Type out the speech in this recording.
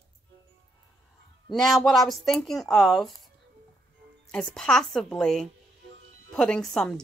Now, what I was thinking of is possibly putting some